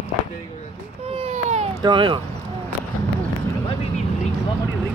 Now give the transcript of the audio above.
Toma, amigo. Pero va a vivir rico, va a morir rico.